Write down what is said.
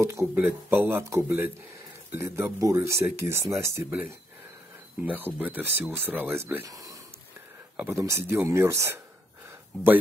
Лодку, блядь, палатку, блядь, ледобуры всякие снасти, блядь. Нахуй бы это все усралось, блядь. А потом сидел, мерз.